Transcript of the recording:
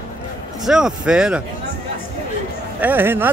Você é uma fera. É Renato.